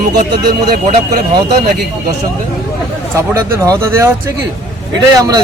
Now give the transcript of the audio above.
কর্মকর্তাদের মধ্যে গোটাপ করে ভাওতা নাকি দর্শকদের সাপোর্টারদের ভাওতা দেওয়া হচ্ছে কি, এটাই আমরা।